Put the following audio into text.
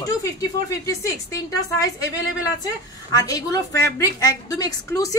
2, 54, 56 তিনটা size available আছে। আর এগুলো ফ্যাব্রিক একদম এক্সক্লুসিভ।